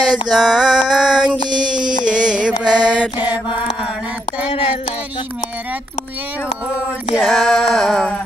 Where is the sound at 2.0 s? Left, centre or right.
Centre.